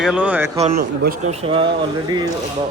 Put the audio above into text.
গেল। এখন বৈষ্ণব সভা অলরেডি।